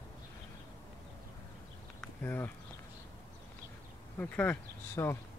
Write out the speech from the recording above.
Yeah. Okay, so.